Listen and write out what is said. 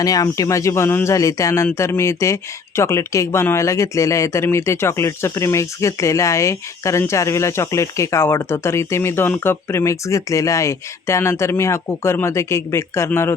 आणि आमटी माझी बनवून झाली. त्यानंतर मी इथे चॉकलेट केक बनवायला घेतलेला आहे. तर मी इथे चॉकलेटचं प्रीमिक्स घेतलेलं आहे, कारण चारवीला चॉकलेट केक आवडतो. तर इथे मी 2 कप प्रीमिक्स घेतलेला आहे. त्यानंतर मी हा कुकरमध्ये केक बेक करणार होते.